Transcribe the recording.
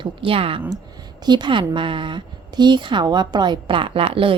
ทุกอย่างที่ผ่านมาที่เขาปล่อยปละละเลย